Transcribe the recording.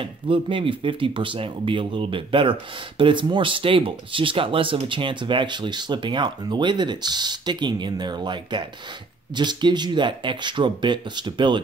Look, maybe 50% will be a little bit better, but it's more stable. It's just got less of a chance of actually slipping out. And the way that it's sticking in there like that just gives you that extra bit of stability.